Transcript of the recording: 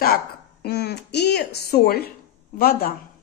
Так, и соль, вода.